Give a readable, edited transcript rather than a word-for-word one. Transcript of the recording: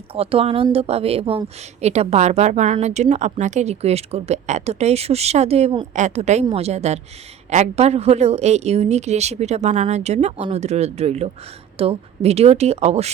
কত আনন্দ পাবে এবং এটা বারবার বানানোর জন্য আপনাকে রিকোয়েস্ট করবে। এতটাই সুস্বাদু এবং এতটাই মজাদার। একবার হলেও এই ইউনিক রেসিপিটা বানানোর জন্য অনুরোধ রইল। তো ভিডিওটি অবশ্যই।